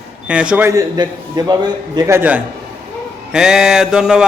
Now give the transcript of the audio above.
হ্যাঁ, সবাই যেভাবে দেখা যায়। হ্যাঁ, ধন্যবাদ।